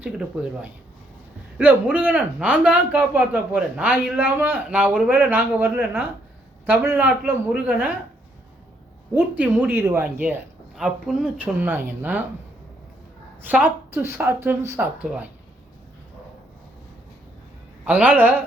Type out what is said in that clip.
வச்சுக்கிட்டு போயிடுவாங்க. இல்லை முருகனை நான் தான் காப்பாற்ற போகிறேன், நான் இல்லாமல், நான் ஒருவேளை நாங்கள் வரலன்னா தமிழ்நாட்டில் முருகனை ஊற்றி மூடிடுவாங்க அப்படின்னு சொன்னாங்கன்னா சாத்து சாத்துன்னு சாத்துவாங்க. அதனால்.